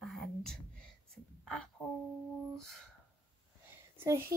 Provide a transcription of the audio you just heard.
And some apples. So